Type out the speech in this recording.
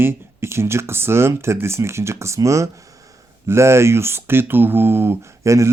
İkinci kısım, tedlisin ikinci kısmı la yusqituhu, yani.